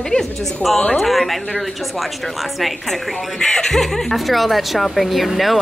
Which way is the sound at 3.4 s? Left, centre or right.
Centre.